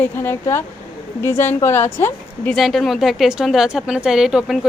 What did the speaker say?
এখানে একটা ডিজাইন করা আছে, ডিজাইনটার মধ্যে একটা স্টোন দেওয়া আছে, আপনারা চাইলে এটা ওপেন করে।